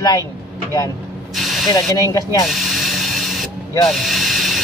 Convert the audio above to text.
Line. Yan. Kasi lagyan na yung gas niyan. Yan.